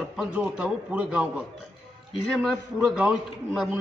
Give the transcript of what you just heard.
सरपंच जो होता है वो पूरे गांव का होता है, इसलिए मैं पूरे गांव में।